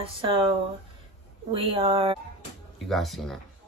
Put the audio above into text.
So we are. You guys seen it.